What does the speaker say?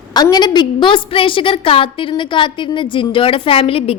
അങ്ങനെ big boss പ്രേക്ഷകർ കാത്തിരുന്ന് കാത്തിരുന്ന് ജിന്റോയുടെ ഫാമിലി ബിഗ്